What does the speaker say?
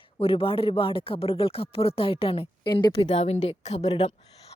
ഒരുപാട് ഒരുപാട് ഖബറുകൾക്കപ്പുറത്തായിട്ടാണ് എന്റെ പിതാവിന്റെ ഖബറിടം.